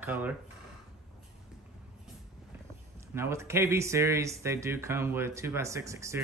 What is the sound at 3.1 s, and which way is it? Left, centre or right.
Speech, centre.